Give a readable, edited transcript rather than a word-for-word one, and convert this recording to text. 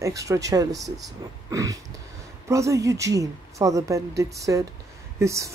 Extra chalices. Brother Eugene, Father Benedict said, his